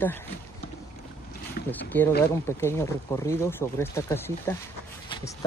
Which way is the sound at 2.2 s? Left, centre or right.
Centre.